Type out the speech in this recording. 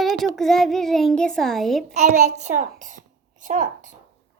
Çok güzel bir renge sahip. Evet, short. Short.